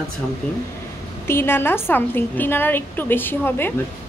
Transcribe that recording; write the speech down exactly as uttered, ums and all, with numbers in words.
Something. তিন আনা something, তিন আনার একটু বেশি হবে।